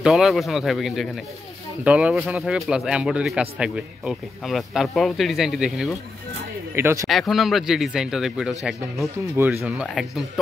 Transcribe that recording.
Dollar বসানো থাকবে কিন্তু এখানে ডলার বসানো থাকবে, প্লাস এমব্রয়ডারি কাজ থাকবে। ওকে, আমরা তার পরবর্তী ডিজাইনটি দেখে নিব। এটা হচ্ছে এখন আমরা যে ডিজাইনটা দেখবো এটা হচ্ছে একদম নতুন বইয়ের জন্য একদম।